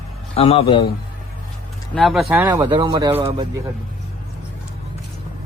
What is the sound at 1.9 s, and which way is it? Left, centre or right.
Speech, centre.